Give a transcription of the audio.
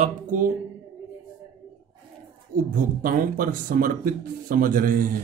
आपको उपभोक्ताओं पर समर्पित समझ रहे हैं।